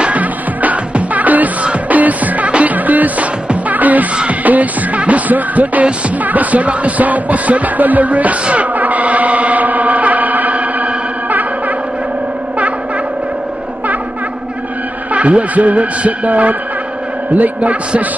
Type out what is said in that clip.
This, listen to this. Bustle up the sound, bustle up the lyrics. Where's your rinse it down? Late night session.